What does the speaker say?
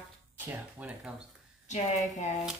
Yeah, when it comes. JK.